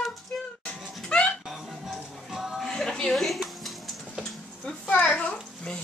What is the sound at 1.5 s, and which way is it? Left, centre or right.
Music, centre.